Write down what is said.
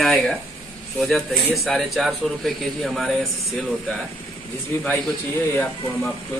आएगा सोजत है, ये 450 रुपये केजी हमारे यहाँ से सेल होता है। जिस भी भाई को चाहिए ये आपको हम आपको।